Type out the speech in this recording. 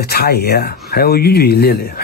茶叶，还有渔具一类的。还。